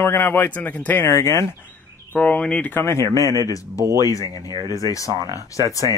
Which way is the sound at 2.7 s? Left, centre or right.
Left.